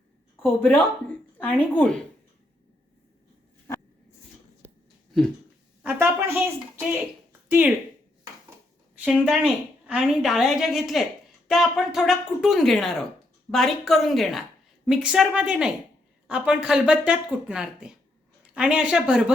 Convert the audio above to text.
खोबरं आणि गूळ. आता आपण हे जे तीळ, शेंगदाणे आणि डाळ्या ज्या घेतल्यात त्या आपण थोडा कुटून घेणार आहोत, बारीक करून घेणार. मिक्सरमध्ये नाही, आपण खलबत्त्यात कुटणार ते. आणि अशा भरभर.